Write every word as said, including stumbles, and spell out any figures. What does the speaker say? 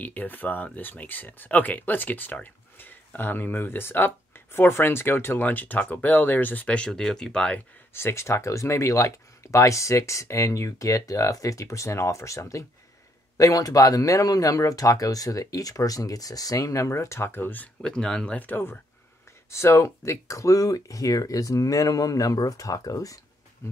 If uh, this makes sense. Okay, let's get started. Uh, let me move this up. Four friends go to lunch at Taco Bell. There's a special deal if you buy six tacos. Maybe like buy six and you get uh, fifty percent off or something. They want to buy the minimum number of tacos so that each person gets the same number of tacos with none left over. So the clue here is minimum number of tacos.